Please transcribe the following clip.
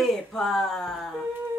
Paa.